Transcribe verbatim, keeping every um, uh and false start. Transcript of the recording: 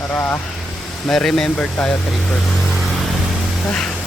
Para may remember tayo, trippers. Ah.